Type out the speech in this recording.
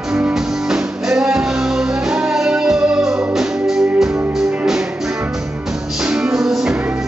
She was.